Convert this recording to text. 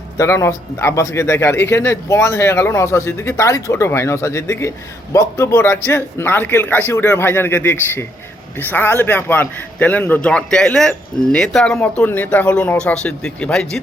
তারা আব্বাসকে দেখে। আর এখানে প্রমাণ হয়ে গেল নওশাদ সিদ্দিকী তারই ছোট ভাই নওশাদ সিদ্দিকী বক্তব্য রাখছে, নারকেল কাশি উঠে ভাইজানকে দেখছে, বিশাল ব্যাপার। তাহলে নেতার মতো নেতা হলো নওশাদ সিদ্দিকী ভাই।